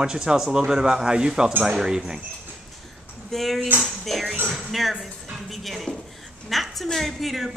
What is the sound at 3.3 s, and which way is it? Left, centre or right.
Speech, centre.